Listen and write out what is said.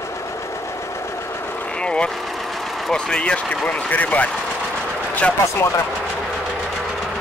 Ну вот, после ешки будем сгребать. Сейчас посмотрим.